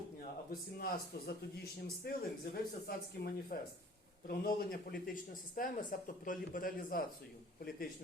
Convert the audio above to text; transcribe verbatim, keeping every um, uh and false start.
Або сімнадцятого за тодішнім стилем з'явився царський маніфест про оновлення політичної системи, себто про лібералізацію політичної.